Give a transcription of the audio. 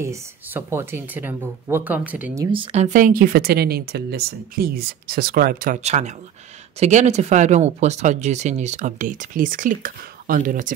Is supporting Tinubu. Welcome to the news and thank you for tuning in to listen. Please subscribe to our channel to get notified when we post our juicy news update. Please click on the notification.